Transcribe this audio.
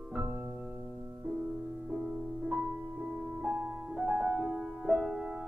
(no speech)